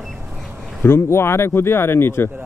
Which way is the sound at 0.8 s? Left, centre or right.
Left.